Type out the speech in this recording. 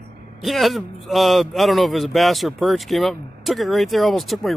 Yeah, I don't know if it was a bass or a perch, came up and took it right there, almost took my